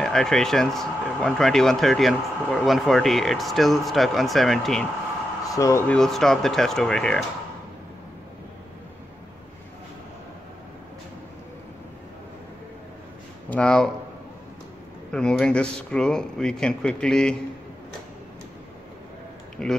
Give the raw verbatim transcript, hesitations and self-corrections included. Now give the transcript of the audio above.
Iterations, one twenty, one thirty, and one forty, it's still stuck on seventeen. So we will stop the test over here. Now, removing this screw, we can quickly loosen